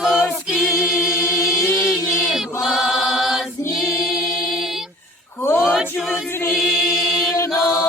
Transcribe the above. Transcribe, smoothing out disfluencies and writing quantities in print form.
Московські блазні хочуть вільно.